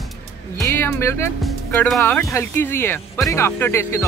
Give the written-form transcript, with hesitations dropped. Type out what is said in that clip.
ये हम मिलते हैं, कड़वाहट हल्की सी है पर एक आफ्टर टेस्ट के तौर।